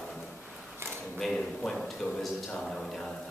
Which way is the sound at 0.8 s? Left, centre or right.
Right.